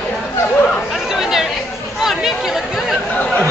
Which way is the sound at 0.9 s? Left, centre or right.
Centre.